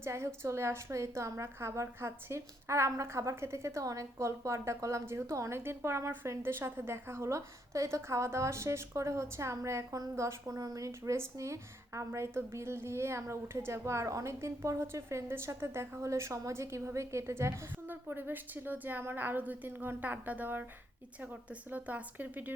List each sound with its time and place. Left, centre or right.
0.0 s speech: right
21.7 s a woman's voice: centre